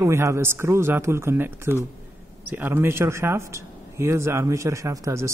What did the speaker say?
We have a screw that will connect to the armature shaft. Here the armature shaft has a